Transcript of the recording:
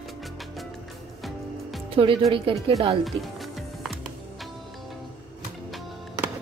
थोड़ी थोड़ी करके डालती।